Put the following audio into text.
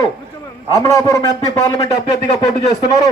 Amalapuram MP parliament అభ్యర్థిగా పోటీ చేస్తున్నారు.